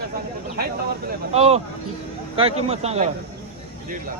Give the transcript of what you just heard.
ओ, काय किंमत सांगा? 1.5 लाख.